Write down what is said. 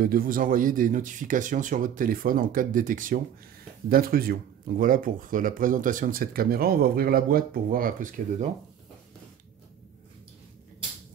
De vous envoyer des notifications sur votre téléphone en cas de détection d'intrusion. Donc voilà pour la présentation de cette caméra. On va ouvrir la boîte pour voir un peu ce qu'il y a dedans.